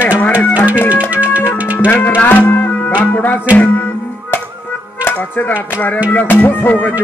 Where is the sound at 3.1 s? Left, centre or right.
Left.